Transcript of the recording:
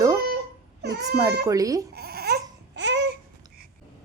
Mix ಮಾಡ್ಕೊಳ್ಳಿ.